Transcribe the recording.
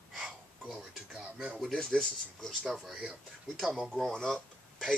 Oh, glory to God. Man, well, this is some good stuff right here. We talking about growing up.